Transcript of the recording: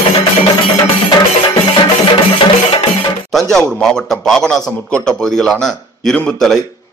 தஞ்சாவூர் மாவட்டம் பாபநாசம் உட்கோட்ட பகுதிகளான இரும்புத்தலை,